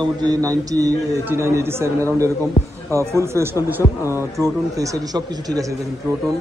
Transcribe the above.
মোটামুটি 90, 89, 87 অ্যারাউন্ড এরকম। Full fresh condition, True Tone, Face ID সব কিছু ঠিক আছে। দেখেন ট্রুটোন।